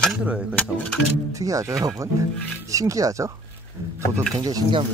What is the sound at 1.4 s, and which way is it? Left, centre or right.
Speech, right.